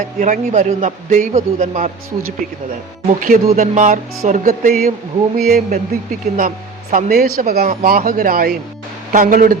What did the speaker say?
ഇറങ്ങി വരുന്ന ദൈവദൂതന്മാർ സൂചിപ്പിക്കുന്നത്. മുഖ്യദൂതന്മാർ സ്വർഗത്തെയും ഭൂമിയെയും ബന്ധിപ്പിക്കുന്ന സന്ദേശവാഹകരായും തങ്ങളുടെ